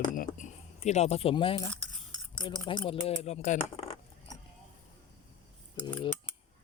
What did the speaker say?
ที่เราผสมไว้นะ เทลงไปให้หมดเลยรวมกัน ปึ๊บ